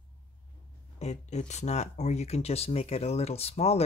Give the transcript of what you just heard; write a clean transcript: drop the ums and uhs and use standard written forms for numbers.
It's not, or you can just make it a little smaller.